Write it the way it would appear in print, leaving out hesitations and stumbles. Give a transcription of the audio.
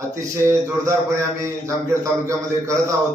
अतिशय जोरदारपणे आम्ही जामखेड तालुक्यामध्ये करत आहोत.